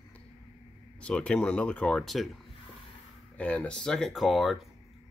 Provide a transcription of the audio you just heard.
So it came with another card too. And the second card